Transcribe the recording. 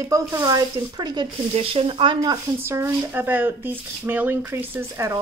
They both arrived in pretty good condition. I'm not concerned about these mailing creases at all.